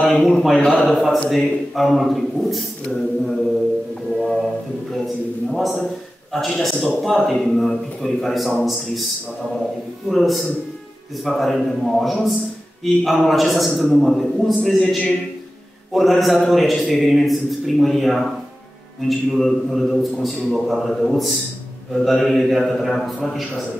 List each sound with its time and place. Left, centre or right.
0.0 s a man's voice: centre
4.9 s a man's voice: centre
7.1 s a man's voice: centre
10.0 s a man's voice: centre